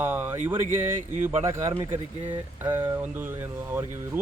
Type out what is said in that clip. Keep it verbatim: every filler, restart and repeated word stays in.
ಇವರಿಗೆ, ಈ ಬಡ ಕಾರ್ಮಿಕರಿಗೆ ಆ, ಒಂದು ಏನು ಅವರಿಗೆ.